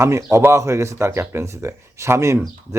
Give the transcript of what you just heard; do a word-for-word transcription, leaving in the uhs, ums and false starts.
আমি অবাক হয়ে গেছি তার ক্যাপ্টেন্সিতে। শামীম যে।